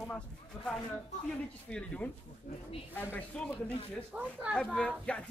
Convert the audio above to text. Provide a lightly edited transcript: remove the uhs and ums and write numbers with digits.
We gaan vier liedjes voor jullie doen. En bij sommige liedjes hebben we, ja,